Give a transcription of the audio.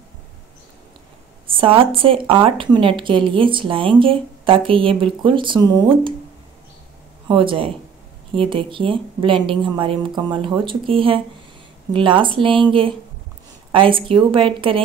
7 से 8 मिनट के लिए चलाएंगे ताकि ये बिल्कुल स्मूथ हो जाए। ये देखिए, ब्लेंडिंग हमारी मुकम्मल हो चुकी है। ग्लास लेंगे, ice cube add करेंगे।